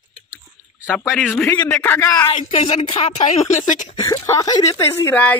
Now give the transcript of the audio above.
सबका स्पीड के देखा गा कैसन खाता है मने से। हाय रे तैसी राय।